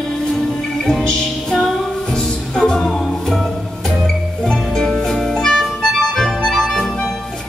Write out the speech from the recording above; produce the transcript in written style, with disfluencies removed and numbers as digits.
Chanson.